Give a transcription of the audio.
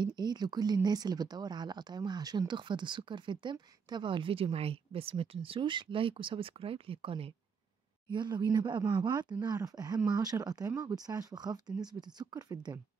إيه لكل الناس اللي بتدور على أطعمة عشان تخفض السكر في الدم؟ تابعوا الفيديو معايا، بس ما تنسوش like و subscribe للقناة. يلا بينا بقى مع بعض نعرف أهم 10 أطعمة بتساعد في خفض نسبة السكر في الدم.